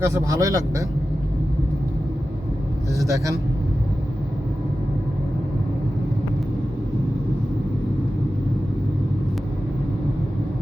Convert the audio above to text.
কাছে ভালোই লাগবে। এই যে দেখেন।